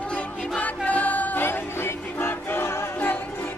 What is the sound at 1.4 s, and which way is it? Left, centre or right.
Music, left.